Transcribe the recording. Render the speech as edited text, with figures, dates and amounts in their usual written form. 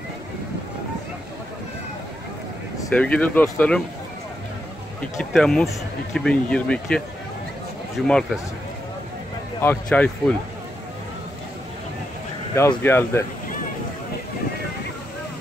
Sevgili dostlarım, 2 Temmuz 2022 Cumartesi. Akçay full. Yaz geldi.